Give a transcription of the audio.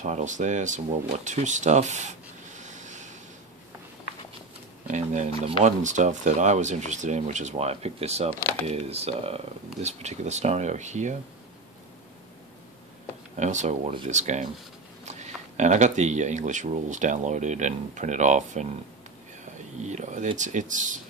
Titles there, some World War II stuff. And then the modern stuff that I was interested in, which is why I picked this up, is this particular scenario here. I also ordered this game. And I got the English rules downloaded and printed off, and you know, it's.